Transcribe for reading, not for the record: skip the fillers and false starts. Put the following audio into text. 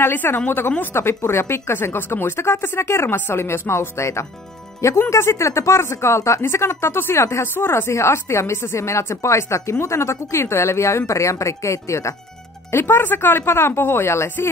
Lisännyt muuta kuin mustapippuria pikkasen, koska muistakaa, että siinä kermassa oli myös mausteita. Ja kun käsittelette parsakaalta, niin se kannattaa tosiaan tehdä suoraan siihen astiaan, missä siihen meinaat sen paistaakin. Muuten noita kukintoja leviää ympäri ämpäri keittiötä. Eli parsakaali padan pohjalle, siihen.